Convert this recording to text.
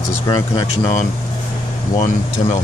This ground connection on, one 10 mil.